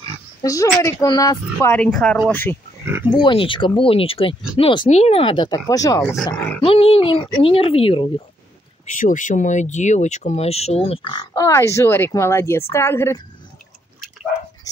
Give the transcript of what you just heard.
Жорик у нас парень хороший. Бонечка, Бонечка, нос не надо так, пожалуйста. Ну, не нервируй их. Все, все, моя девочка, моя солнышко. Ай, Жорик молодец. Так, говорит.